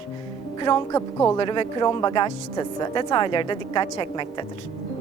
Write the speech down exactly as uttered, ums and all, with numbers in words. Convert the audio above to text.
Krom kapı kolları ve krom bagaj çıtası detayları da dikkat çekmektedir.